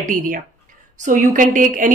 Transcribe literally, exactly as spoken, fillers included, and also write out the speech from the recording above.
Criteria. So you can take any.